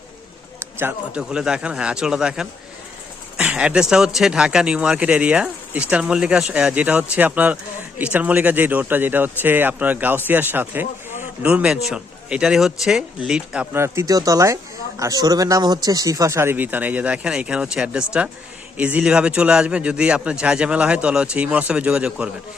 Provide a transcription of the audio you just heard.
ওটা খুলে দেখান, হ্যাঁ আঁচলটা দেখান। অ্যাড্রেসটা হচ্ছে Dhaka New Market area, Eastern Mallika, যেটা হচ্ছে আপনার ইস্টার্ন মল্লিকা যে রোডটা, যেটা হচ্ছে আপনার গাউসিয়ার সাথে নূর ম্যানশন, এটারই হচ্ছে লিফট আপনার তৃতীয় তলায়। আর শোরুমের নাম হচ্ছে শিফা শাড়ি বিতান। এই যে দেখেন, এখানে হচ্ছে অ্যাড্রেসটা, ইজিলি ভাবে চলে আসবেন। যদি আপনার ঝামেলা হয় তাহলে হচ্ছে এই হোয়াটসঅ্যাপে যোগাযোগ করবেন।